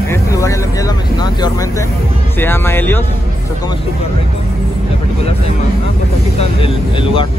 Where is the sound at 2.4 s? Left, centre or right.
Centre.